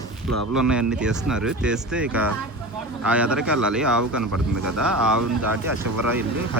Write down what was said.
లోపల ఉన్నాయన్నీ తీస్తున్నారు. తీస్తే ఇక ఆ ఎదరికి వెళ్ళాలి. ఆవు కనపడుతుంది కదా, ఆవును దాటి ఆ చివర ఇల్లు.